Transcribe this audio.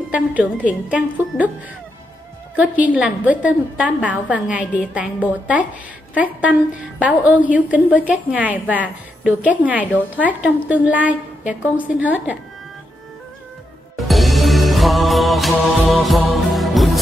Tăng trưởng thiện căn phước đức, kết duyên lành với Tam Bảo và Ngài Địa Tạng Bồ Tát, phát tâm báo ơn hiếu kính với các ngài và được các ngài độ thoát trong tương lai. Dạ con xin hết ạ.